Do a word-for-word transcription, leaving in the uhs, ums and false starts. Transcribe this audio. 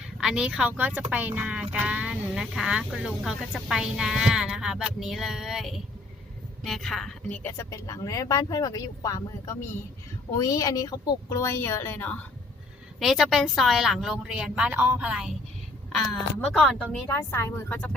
อันนี้เขาก็จะไปนากันนะคะ คุณลุงเขาก็จะไปนานะคะ แบบนี้เลย เนี่ยค่ะ อันนี้ก็จะเป็นหลังบ้านเพื่อนมันก็อยู่ขวามือก็มี อุ๊ย อันนี้เขาปลูกกล้วยเยอะเลยเนาะ นี่จะเป็นซอยหลังโรงเรียนบ้านอ้อพลาย อ่า เมื่อก่อนตรงนี้ด้านซ้ายมือเขาจะเป็น